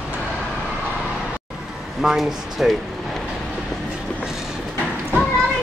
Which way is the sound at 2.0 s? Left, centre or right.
Centre.